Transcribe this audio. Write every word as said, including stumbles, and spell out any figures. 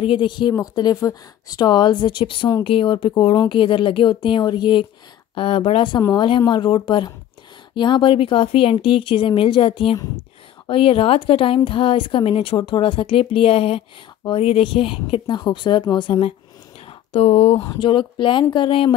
ये देखिए मुख्तलिफ़ स्टॉल्स चिप्सों के और पकौड़ों के इधर लगे होते हैं। और ये एक बड़ा सा मॉल है मॉल रोड पर, यहाँ पर भी काफ़ी एंटीक चीज़ें मिल जाती हैं। और ये रात का टाइम था, इसका मैंने छोटा थोड़ा सा क्लिप लिया है। और ये देखिए कितना खूबसूरत मौसम है। तो जो लोग प्लान कर रहे हैं।